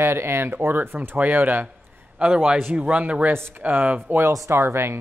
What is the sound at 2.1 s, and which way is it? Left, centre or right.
Speech, right.